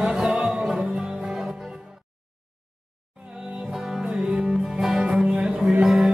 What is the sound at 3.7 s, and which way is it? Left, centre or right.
Music, centre.